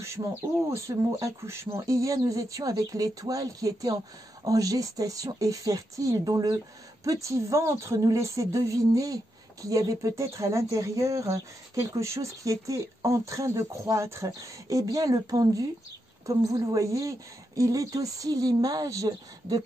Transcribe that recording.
Accouchement. Oh, ce mot accouchement. Hier, nous étions avec l'étoile qui était en gestation et fertile, dont le petit ventre nous laissait deviner qu'il y avait peut-être à l'intérieur quelque chose qui était en train de croître. Eh bien, le pendu, comme vous le voyez, il est aussi l'image de